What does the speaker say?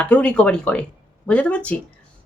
তাকেও রিকভারি করে, বুঝতে পারছি?